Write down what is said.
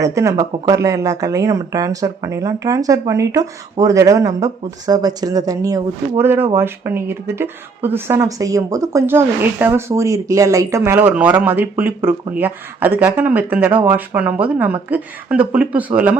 அடுத்து நம்ம குக்கரில் எல்லா கடலையும் நம்ம ட்ரான்ஸ்ஃபர் பண்ணிடலாம். ட்ரான்ஸ்ஃபர் பண்ணிவிட்டும் ஒரு தடவை நம்ம புதுசாக வச்சுருந்த தண்ணியை ஊற்றி ஒரு தடவை வாஷ் பண்ணி இருந்துட்டு புதுசாக நம்ம செய்யும் போது கொஞ்சம் அது லைட்டாக சூரி இருக்கு இல்லையா, லைட்டாக மேலே ஒரு நுர மாதிரி புளிப்பு இருக்கும் இல்லையா, அதுக்காக நம்ம இத்தனை தடவை வாஷ் பண்ணும்போது நமக்கு அந்த புளிப்பு சுவை இல்லாமல்.